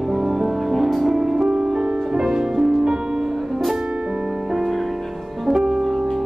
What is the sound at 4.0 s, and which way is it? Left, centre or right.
Music, right.